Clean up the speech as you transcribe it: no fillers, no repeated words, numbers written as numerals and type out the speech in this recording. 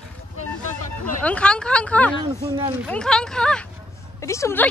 Wngkha, wngkha, wngkha. Wngkha, wngkha. Ri sumjak.